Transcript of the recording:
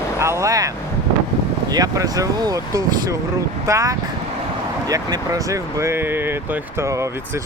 Але я проживу ту всю гру так, як не прожив би той, хто відсиджував.